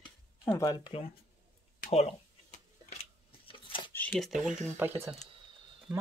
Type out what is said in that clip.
Un Vileplume Holo. Și este ultimul pachetel.